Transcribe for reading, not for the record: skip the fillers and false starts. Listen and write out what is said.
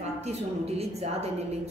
Infatti sono utilizzate nelle